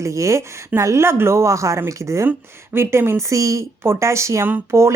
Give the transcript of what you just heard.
நல்லா க்ளோ ஆக ஆரம்பிக்குது. Vitamin C, potassium,